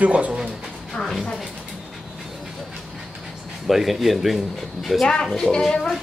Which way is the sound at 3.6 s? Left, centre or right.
Centre.